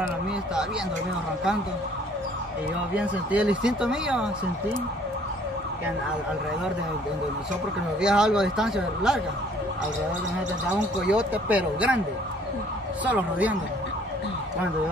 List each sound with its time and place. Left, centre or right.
2.9 s speech: centre
8.0 s speech: centre
11.1 s speech: centre
13.0 s speech: centre